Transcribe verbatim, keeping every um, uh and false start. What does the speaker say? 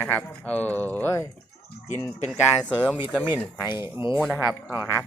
นะครับ เออเอ้ย กินเป็นการเสริมวิตามินให้หมูนะครับเอาหา